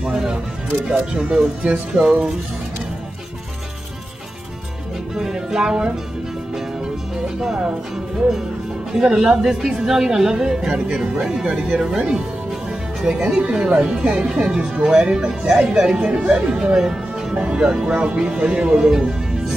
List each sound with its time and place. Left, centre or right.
0.0 s music: centre
0.8 s speech: centre
5.1 s music: centre
9.0 s a woman's voice: centre
16.0 s speech: right
16.5 s speech: centre
17.4 s a woman's voice: right